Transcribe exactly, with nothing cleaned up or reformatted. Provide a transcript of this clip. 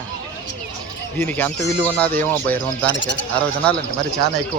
దీనికి ఎంత విలువ ఉన్నది ఏమో భయం దానికి. అరవై దినాలంటే మరి చాలా ఎక్కువ.